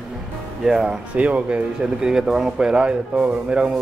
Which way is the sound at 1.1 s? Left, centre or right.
Right.